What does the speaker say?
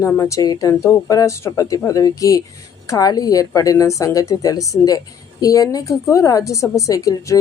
చేయడంతో ఉపరాష్ట్రపతి పదవికి ఖాళీ ఏర్పడిన సంగతి తెలిసిందే. ఈ ఎన్నికకు రాజ్యసభ సెక్రటరీ